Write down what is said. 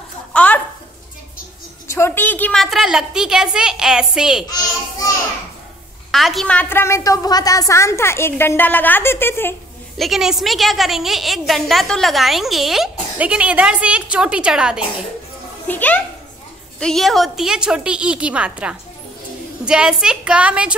और छोटी ई की मात्रा लगती कैसे? ऐसे। आ की मात्रा में तो बहुत आसान था, एक डंडा लगा देते थे, लेकिन इसमें क्या करेंगे, एक डंडा तो लगाएंगे लेकिन इधर से एक चोटी चढ़ा देंगे, ठीक है। तो ये होती है छोटी ई की मात्रा। जैसे क में।